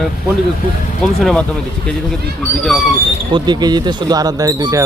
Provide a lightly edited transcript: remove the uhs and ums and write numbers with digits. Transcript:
কোন কমিশনের মাধ্যমে দিচ্ছি, কেজি থেকে 2 টাকা কমিশন। প্রতি কেজিতে শুধু আড়তদারি 2 টাকা।